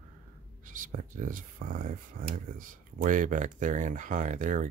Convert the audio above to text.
Suspect it is 5. 5 is way back there and high. There we